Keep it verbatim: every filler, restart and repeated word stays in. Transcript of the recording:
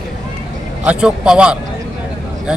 Ashok Pawar.